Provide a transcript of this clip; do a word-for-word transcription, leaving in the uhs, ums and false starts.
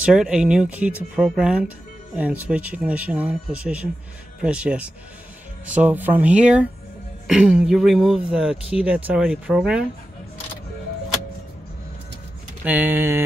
Insert a new key to programmed and switch ignition on position. Press yes. So from here, you remove the key that's already programmed, and